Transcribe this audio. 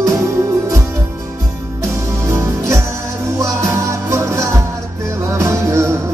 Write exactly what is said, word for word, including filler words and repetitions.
Quero acordar pela manhã.